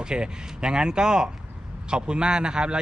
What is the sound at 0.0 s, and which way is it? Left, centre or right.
A man's voice, right.